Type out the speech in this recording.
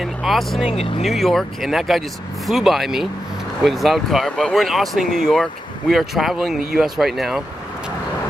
In Ossining, New York, and that guy just flew by me with his loud car, but we're in Ossining, New York. We are traveling the U.S. right now.